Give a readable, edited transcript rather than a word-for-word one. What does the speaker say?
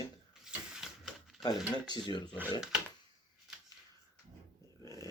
Kalemle çiziyoruz orayı.